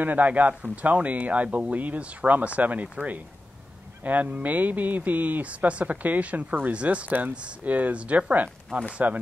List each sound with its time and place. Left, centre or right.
0.0 s speech: right
7.1 s speech: right